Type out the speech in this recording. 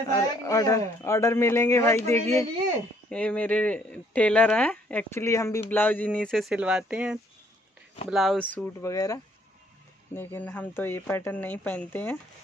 और ऑर्डर मिलेंगे भाई। देखिए ये मेरे टेलर हैं, एक्चुअली हम भी ब्लाउज इन्हीं से सिलवाते हैं, ब्लाउज सूट वगैरह, लेकिन हम तो ये पैटर्न नहीं पहनते हैं।